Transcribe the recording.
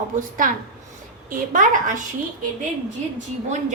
অবস্থান। এবার আসি এদের যে জীবন।